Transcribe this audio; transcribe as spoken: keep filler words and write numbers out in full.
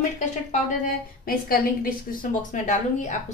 Homemade custard powder है, मैं इसका link description box में डालूंगी, आप।